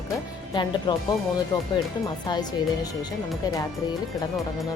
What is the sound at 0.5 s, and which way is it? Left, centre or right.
Speech, centre.